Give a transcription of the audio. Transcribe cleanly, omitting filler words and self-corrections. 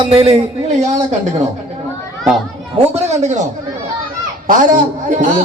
വന്നേല് നിങ്ങൾ ഇയാളെ കണ്ടിക്കണോ? ആ. മൂപ്പരെ കണ്ടിക്കണോ? ആരാ?